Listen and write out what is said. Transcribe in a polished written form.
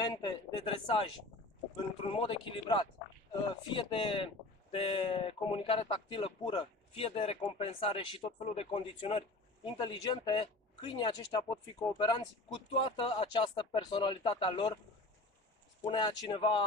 De dresaj într-un mod echilibrat, fie de comunicare tactilă pură, fie de recompensare și tot felul de condiționări inteligente, câinii aceștia pot fi cooperanți cu toată această personalitate a lor. Spunea cineva.